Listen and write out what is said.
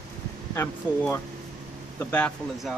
M4, the baffle is out.